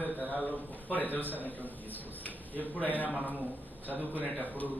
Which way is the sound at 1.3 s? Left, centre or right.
Right.